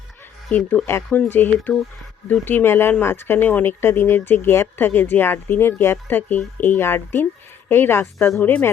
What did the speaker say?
কিন্তু এখন যেহেতু দুটি মেলার মাঝখানে অনেকটা দিনের যে গ্যাপ থাকে, যে 8 দিনের গ্যাপ থাকে, এই 8 দিন এই রাস্তা ধরে।